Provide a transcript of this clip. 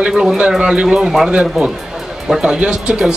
ಹಳ್ಳಿಗಳು ಒಂದೆರಡು ಹಳ್ಳಿಗಳು ಮಾಡದೇ ಇರ್ಬೋದು, ಬಟ್ ಹೈಯೆಸ್ಟ್ ಕೆಲಸ.